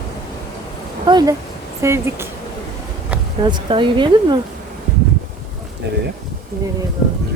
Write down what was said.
Öyle. Sevdik. Birazcık daha yürüyelim mi? Nereye? İleriye doğru.